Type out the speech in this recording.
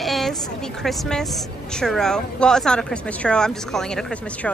Is the Christmas churro. Well, it's not a Christmas churro. I'm just calling it a Christmas churro.